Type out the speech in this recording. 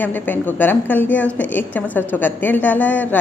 हमने पैन को गर्म कर लिया, उसमें 1 चम्मच सरसों का तेल डाला है।